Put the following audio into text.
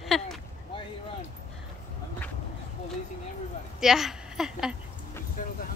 Why he run? I'm just policing everybody. Yeah. You settle down.